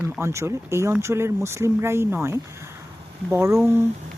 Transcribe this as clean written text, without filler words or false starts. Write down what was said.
অঞ্চল, এই অঞ্চলের মুসলিমরাই নয়, বরং